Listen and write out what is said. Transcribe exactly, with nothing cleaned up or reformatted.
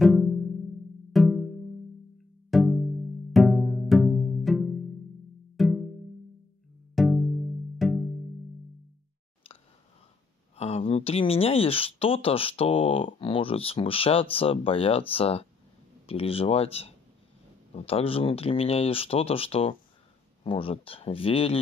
А внутри меня есть что-то, что может смущаться, бояться, переживать. Но также внутри меня есть что-то, что может верить.